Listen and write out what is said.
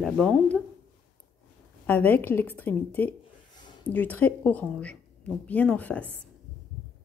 La bande avec l'extrémité du trait orange, donc bien en face.